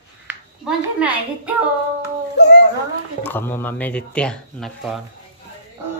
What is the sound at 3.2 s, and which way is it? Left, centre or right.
Speech, centre.